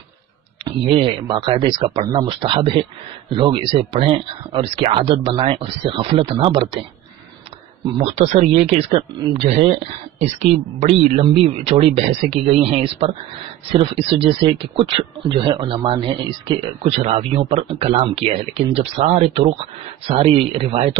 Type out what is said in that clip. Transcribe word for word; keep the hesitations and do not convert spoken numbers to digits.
ये बाकायदा इसका पढ़ना मुस्तहब है, लोग इसे पढ़ें और इसकी आदत बनाएं और इससे गफलत ना बरतें। मुख्तसर ये कि इसका जो है इसकी बड़ी लंबी चौड़ी बहसें की गई हैं इस पर, सिर्फ इस वजह से कि कुछ जो है उलमा ने इसके कुछ रावियों पर कलाम किया है, लेकिन जब सारे तुरुक सारी रिवायतों।